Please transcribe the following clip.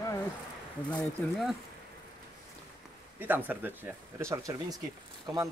Cześć, poznajecie mnie? Witam serdecznie. Ryszard Czerwiński, komandor.